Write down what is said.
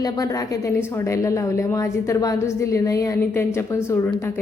पण राख्या त्यांनी सोडायला लावल्या. माझी तर बांधूच दिली नाही आणि त्यांच्या पण सोडून टाकायला.